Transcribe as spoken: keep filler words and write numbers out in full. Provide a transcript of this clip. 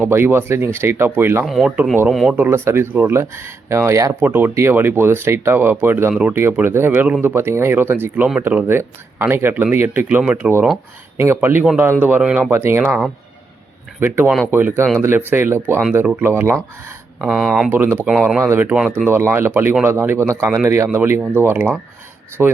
பைபாஸ்லேயே நீங்கள் ஸ்ட்ரைட்டாக போயிடலாம். மோட்டூர்னு வரும். மோட்டூரில் சர்வீஸ் ரோட்டில் ஏர்போர்ட் ஒட்டியே வழி போகுது. ஸ்ட்ரைட்டாக போயிடுது, அந்த ரோட்டுக்கே போயிடுது. வேலூர்லேருந்து பார்த்தீங்கன்னா இருபத்தஞ்சி கிலோமீட்டர் வருது. அணைக்கட்டிலேருந்து எட்டு கிலோமீட்டர் வரும். நீங்கள் பள்ளிக்கொண்டாலேருந்து வரவங்கன்னா பார்த்தீங்கன்னா வெட்டுவானம் கோயிலுக்கு அங்கேருந்து லெஃப்ட் சைடில் போ அந்த ரூட்டில் வரலாம். ஆம்பூர் இந்த பக்கம்லாம் வரணும்னா அந்த வெட்டுவானத்துலேருந்து வரலாம். இல்லை பள்ளிக்கொண்டா தாண்டி பார்த்தா கந்தநேரி அந்த வழி வந்து வரலாம். ஸோ.